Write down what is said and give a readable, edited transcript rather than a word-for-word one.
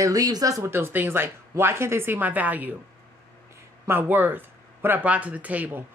It leaves us with those things like, why can't they see my value, my worth, what I brought to the table?